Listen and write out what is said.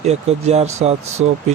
1700.